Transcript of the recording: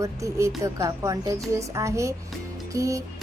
वरती येतं का, कॉन्टॅजियस आहे की.